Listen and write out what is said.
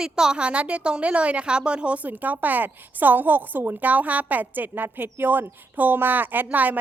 ติดต่อหานัดโดยตรงได้เลยนะคะ เบอร์โทร 098 260 9587 นัดเพชรยนต์โทรมา add ไลน์มา